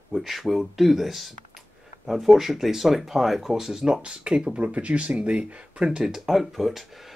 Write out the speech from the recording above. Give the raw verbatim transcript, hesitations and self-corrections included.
which will do this. Now, unfortunately, Sonic Pi, of course, is not capable of producing the printed output.